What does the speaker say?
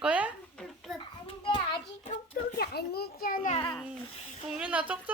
거야? 안돼, 아직 똑똑이 아니잖아. 동윤아, 쪽쪽.